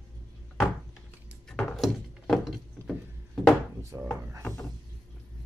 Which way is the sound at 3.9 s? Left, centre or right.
Right.